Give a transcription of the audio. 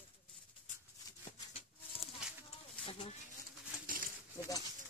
Baba.